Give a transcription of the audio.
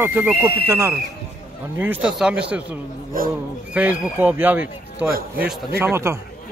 Te da okupite narod? A ništa, sami ste Facebook objavi, to je, ništa, nikako. Samo to.